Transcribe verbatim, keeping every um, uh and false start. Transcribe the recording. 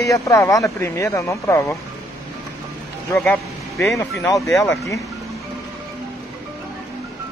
Ia travar na primeira, não travou. Jogar bem no final dela aqui.